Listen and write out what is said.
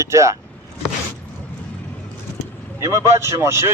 Життя. І ми бачимо, що